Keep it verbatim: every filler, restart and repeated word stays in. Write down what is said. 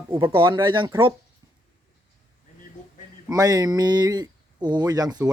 อุปกรณ์อะไรยังครบ ไม่มีโอ้ยยังสวย